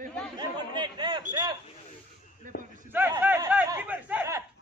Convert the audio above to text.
Sir, sir, sir, keeper, sir.